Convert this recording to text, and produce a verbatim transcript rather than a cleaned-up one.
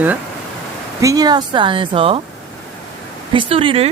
비닐하우스 안에서 빗소리를.